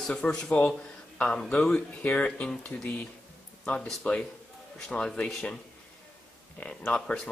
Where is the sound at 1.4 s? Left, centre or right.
Centre.